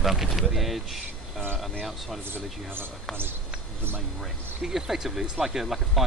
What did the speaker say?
Advantage of it. The edge and the outside of the village, you have a kind of the main ring. Effectively, it's like a 5.